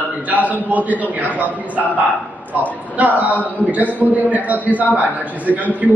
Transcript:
美加声波电动牙刷 T300。好，那我们美加声波电动牙刷 T300呢，其实跟 T。